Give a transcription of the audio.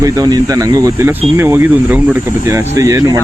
ಹೋಯ್ತವ್ನಿ ಅಂತ ನಂಗೂ ಗೊತ್ತಿಲ್ಲ. ಸುಮ್ಮನೆ ಹೋಗಿದ್ದು ಒಂದು ರೌಂಡ್ ಹೊಡ್ಕೊ ಬರ್ತೀನಿ ಅಷ್ಟೇ, ಏನು.